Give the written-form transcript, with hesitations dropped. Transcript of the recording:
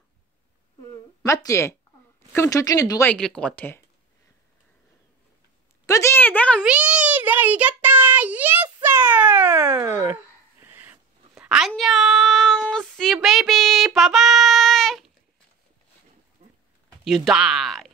응. 맞지? 그럼 둘 중에 누가 이길 것 같아? 그지? 내가 win! 내가 이겼다! Yes, sir! 안녕! See you, baby! Bye bye! You die!